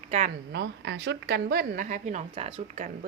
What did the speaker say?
กันเนาะชุดกันเบิ้ลนะคะ พี่น้องจ๋าชุดกันเบิ้ล